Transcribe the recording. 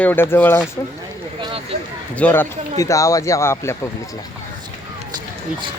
एवढ्या जवळ असं जोरात तिथं आवाज यावा आपल्या पब्लिकला.